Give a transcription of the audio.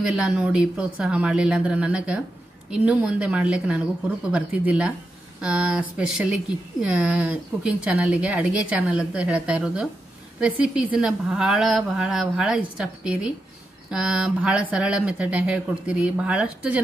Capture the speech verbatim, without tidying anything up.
ನೀವೆಲ್ಲ ನೋಡಿ ಪ್ರೋತ್ಸಾಹ ಮಾಡಲಿಲ್ಲ ಅಂದ್ರೆ ನನಗೆ ಇನ್ನೂ ಮುಂದೆ ಮಾಡ್ಲಿಕ್ಕೆ ನನಗೂ ಹುರುಪು ಬರ್ತಿದ್ದಿಲ್ಲ. ಸ್ಪೆಷಲಿ ಕಿ ಕುಕಿಂಗ್ ಚಾನಲಿಗೆ, ಅಡುಗೆ ಚಾನಲ್ ಅಂತ ಹೇಳ್ತಾ ಇರೋದು. ರೆಸಿಪೀಸನ್ನ ಬಹಳ ಬಹಳ ಬಹಳ ಇಷ್ಟಪಟ್ಟಿರಿ, ಬಹಳ ಸರಳ ಮೆಥಡ್ನ ಹೇಳ್ಕೊಡ್ತೀರಿ. ಬಹಳಷ್ಟು ಜನ.